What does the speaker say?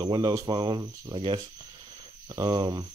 Windows phones, I guess.